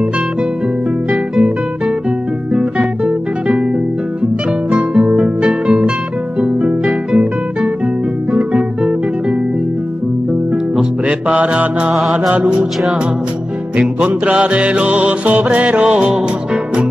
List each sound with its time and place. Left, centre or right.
2.5 s music: centre
4.6 s music: centre
6.4 s harp: centre
8.3 s music: centre
10.5 s music: centre
12.0 s music: centre
12.4 s music: centre
13.7 s music: centre